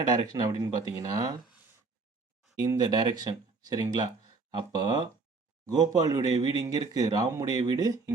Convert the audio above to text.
Direction அப்படின்னு பார்த்தீங்கன்னா இந்த டைரக்ஷன். சரிங்களா? அப்போ கோபாலுடைய வீடு இங்கே இருக்குது, ராமுடைய வீடு.